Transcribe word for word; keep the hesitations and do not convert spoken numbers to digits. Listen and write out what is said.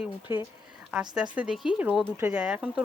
উঠে আস্তে আস্তে দেখি রোদ উঠে যায়। এখন তো।